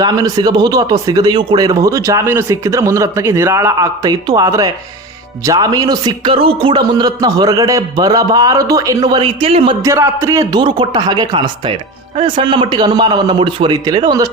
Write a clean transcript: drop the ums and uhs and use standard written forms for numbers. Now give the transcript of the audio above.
ಜಾಮೀನು ಸಿಗಬಹುದು ಅಥವಾ ಸಿಗದೆಯೂ ಕೂಡ ಇರಬಹುದು. ಜಾಮೀನು ಸಿಕ್ಕಿದ್ರೆ ಮುನಿರತ್ನಗೆ ನಿರಾಳ ಆಗ್ತಾ ಇತ್ತು. ಆದರೆ ಜಾಮೀನು ಸಿಕ್ಕರೂ ಕೂಡ ಮುನಿರತ್ನ ಹೊರಗಡೆ ಬರಬಾರದು ಎನ್ನುವ ರೀತಿಯಲ್ಲಿ ಮಧ್ಯರಾತ್ರಿಯೇ ದೂರು ಕೊಟ್ಟ ಹಾಗೆ ಕಾಣಿಸ್ತಾ ಇದೆ. ಅದೇ ಸಣ್ಣ ಮಟ್ಟಿಗೆ ಅನುಮಾನವನ್ನು ಮೂಡಿಸುವ ರೀತಿಯಲ್ಲಿ ಒಂದಷ್ಟು.